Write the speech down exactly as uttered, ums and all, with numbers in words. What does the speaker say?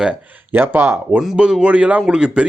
ஏப்பா, ஒன்பது கோடியெல்லாம் உங்களுக்கு பெரிய.